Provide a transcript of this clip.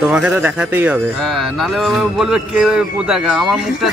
তোমাকে তো দেখাতেই হবে। হ্যাঁ, নালে বলবে কে কোথায়, আমার মুখটা।